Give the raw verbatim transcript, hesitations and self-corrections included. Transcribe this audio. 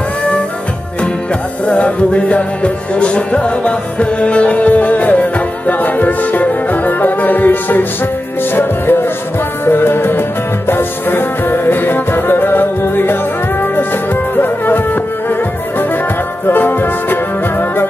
Τα τραγούδια ποιος σου τα μάθε, να τα λες και να δακρύσεις της καρδιάς μου θε. Τα σμυρνέικα τραγούδια ποιος σου τα μάθε, να τα λες και να